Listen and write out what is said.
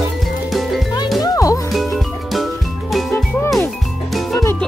I know. I'm surprised. So they do.